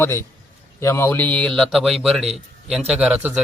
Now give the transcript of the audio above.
मध्ये या माऊली लताबाई बर्डे यांच्या घराचं.